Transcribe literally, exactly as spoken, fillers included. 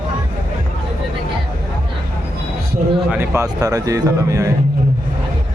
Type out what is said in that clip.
आणि पाच थराची सलामी आहे.